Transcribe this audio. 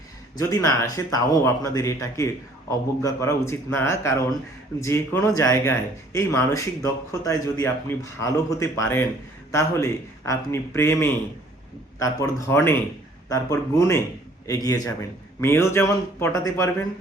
যদি না আসে তাও আপনাদের এটাকে অবজ্ঞা করা উচিত না, কারণ যে কোনো জায়গায় এই মানসিক দক্ষতায় যদি আপনি ভালো হতে পারেন তাহলে আপনি প্রেমে, তারপর ধনে, তারপর গুণে এগিয়ে যাবেন। মেয়েও যেমন পটাতে পারবেন।